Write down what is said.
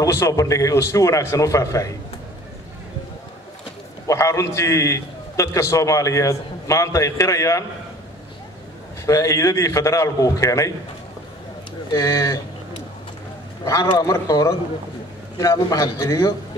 Lagu soo bandhigay oo si wanaagsan u faahfaahiyey. Waxaa runtii dadka Soomaaliyeed maanta ay qirayaan faa'iidadii federaalku uu keenay. Waxaan rabaa marka hore inaan u mahadceliyo.